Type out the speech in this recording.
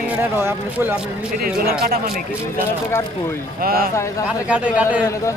আপনি কইলে আপনি $30 কাটা মানে কি? কাট কই? কাটে কাটে কাটে।